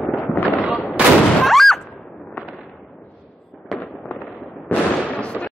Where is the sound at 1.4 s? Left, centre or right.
Centre.